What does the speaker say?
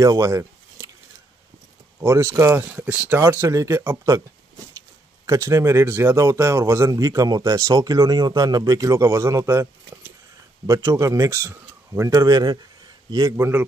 हुआ है और इसका स्टार्ट से लेके अब तक कचरे में रेट ज़्यादा होता है और वज़न भी कम होता है। 100 किलो नहीं होता, 90 किलो का वज़न होता है। बच्चों का mix winter wear है। ये एक बंडल।